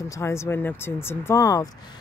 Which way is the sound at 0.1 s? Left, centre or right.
Centre.